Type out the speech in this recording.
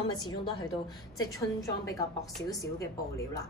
咁啊，始終都去到即係春裝比較薄少少嘅布料啦。